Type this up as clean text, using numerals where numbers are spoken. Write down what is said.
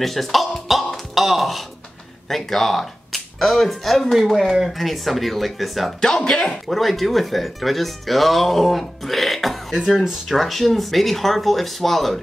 Finish this. Oh, oh, oh! Thank God. Oh, it's everywhere. I need somebody to lick this up. Donkey! What do I do with it? Do I just, oh, bleh. Is there instructions? Maybe harmful if swallowed.